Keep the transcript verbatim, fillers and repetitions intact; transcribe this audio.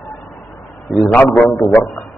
It is not going to work.